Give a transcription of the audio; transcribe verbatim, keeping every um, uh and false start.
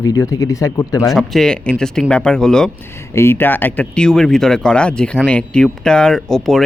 Video থেকে decide করতে পারেন। সবচেয়ে ইন্টারেস্টিং ব্যাপার হলো এইটা একটা টিউবের ভিতরে করা, যেখানে টিউবটার ওপরে।